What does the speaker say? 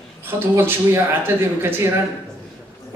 طولت شوية، أعتذر كثيرا.